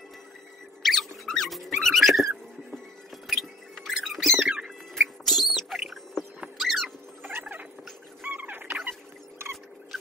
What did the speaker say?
(no speech)